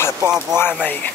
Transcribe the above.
The barbed wire, mate.